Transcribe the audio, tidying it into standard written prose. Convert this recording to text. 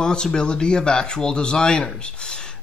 Responsibility of actual designers.